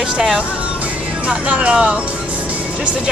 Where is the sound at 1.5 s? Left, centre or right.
Right.